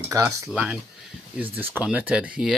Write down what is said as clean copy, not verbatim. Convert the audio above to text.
Gas line is disconnected here.